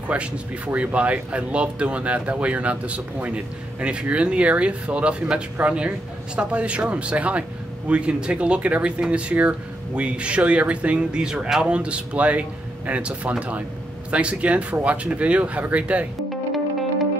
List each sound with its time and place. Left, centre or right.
0.7 s speech: centre